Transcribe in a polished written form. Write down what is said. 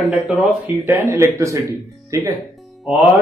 Conductor of heat and electricity, ठीक है। और